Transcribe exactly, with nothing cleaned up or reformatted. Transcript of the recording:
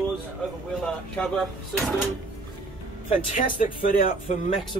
Over wheel arch cover system. Fantastic fit out for maximum.